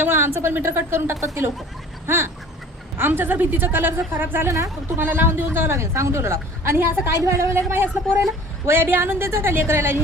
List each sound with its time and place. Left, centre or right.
0.0 s a woman's voice: right